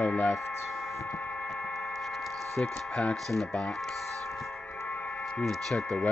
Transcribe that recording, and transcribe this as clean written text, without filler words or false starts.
Left. 6 packs in the box. I'm going to check the